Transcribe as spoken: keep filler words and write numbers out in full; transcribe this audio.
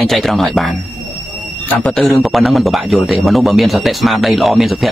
ងចែកត្រង់ឲ្យបាន។ តាមពិតទៅរឿងប៉ុណ្ណឹងមិនពិបាកយល់ទេ។ មនុស្សបើមានសតិស្មារតីល្អ មានសុភ